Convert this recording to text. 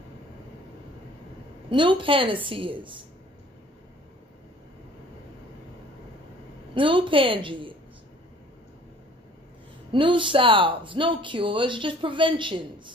New panaceas. New Pangeas. New salves. No cures, just preventions.